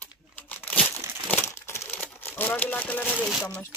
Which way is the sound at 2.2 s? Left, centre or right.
Left.